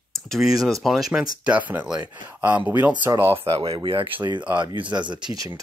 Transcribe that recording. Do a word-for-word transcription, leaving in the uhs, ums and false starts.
Do we use them as punishments? Definitely. Um, but we don't start off that way. We actually uh, use it as a teaching